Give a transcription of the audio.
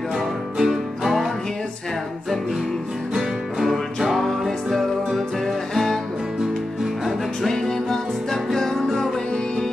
On his hands and knees. Old Johnny stole the handle, and the train ain't non-stop going away.